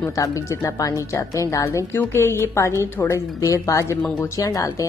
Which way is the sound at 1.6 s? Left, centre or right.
Left.